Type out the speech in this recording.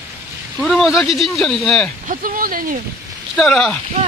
車折神社にね、初詣に来たら、